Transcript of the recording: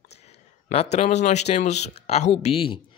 Na trama nós temos a Ruby.